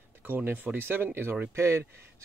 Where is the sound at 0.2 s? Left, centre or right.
Right.